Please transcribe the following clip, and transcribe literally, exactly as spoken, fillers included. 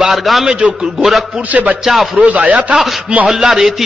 बारगाह में जो गोरखपुर से बच्चा अफरोज आया था, मोहल्ला रेती।